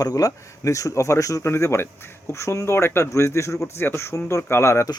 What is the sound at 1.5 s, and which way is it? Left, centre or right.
Speech, left.